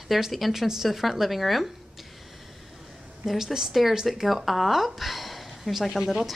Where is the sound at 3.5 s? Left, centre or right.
Centre.